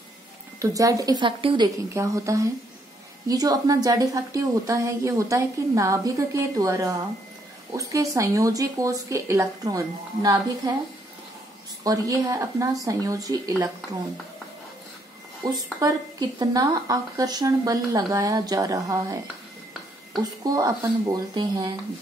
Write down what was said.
तो Z effective देखें क्या होता है। ये जो अपना जेड इफेक्टिव होता है ये होता है कि नाभिक के द्वारा उसके संयोजी कोश के इलेक्ट्रॉन, नाभिक है और ये है अपना संयोजी इलेक्ट्रॉन, उस पर कितना आकर्षण बल लगाया जा रहा है उसको अपन बोलते हैं।